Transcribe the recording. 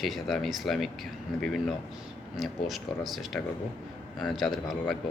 সেই সাথে আমি ইসলামিক বিভিন্ন পোস্ট করার চেষ্টা করব। যাদের ভালো লাগবে।